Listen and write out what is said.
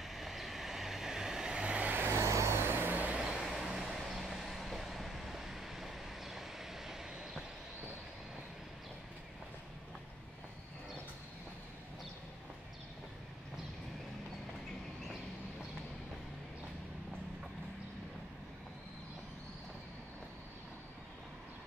(no speech)